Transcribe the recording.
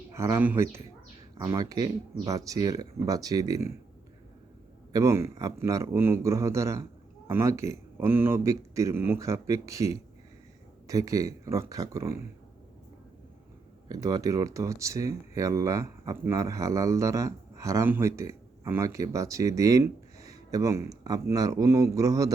হারাম হইতে আমাকে বাঁচিয়ে দিন এবং আপনার অনুগ্রহ দ্বারা আমাকে অন্য ব্যক্তির মুখাপেক্ষী থেকে রক্ষা করুন। এই দোয়াটির অর্থ হচ্ছে, হে আল্লাহ, আপনার হালাল দ্বারা হারাম হইতে আমাকে বাঁচিয়ে দিন এবং আপনার অনুগ্রহ।